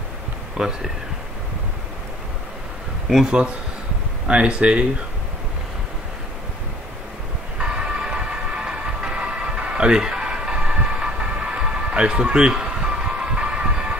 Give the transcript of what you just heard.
Ouais, c'est. Ou soit un SR. Allez. Allez, s'il te plaît.